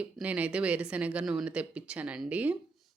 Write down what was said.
నేనైతే వేరుశనగ నూనె తెప్పించానండి.